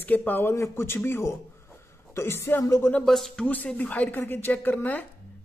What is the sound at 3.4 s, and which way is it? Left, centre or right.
Speech, left.